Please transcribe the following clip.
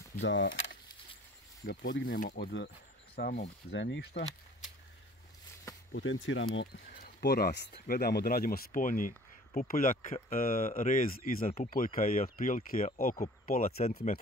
Da ga podignemo od samog zemljišta, potenciramo porast, gledamo da nađemo spoljni pupoljak, rez iznad pupoljka je otprilike oko pola cm.